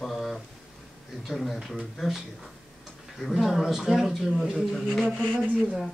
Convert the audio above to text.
По интернету для всех. И вы там расскажете вот это. Я проводила.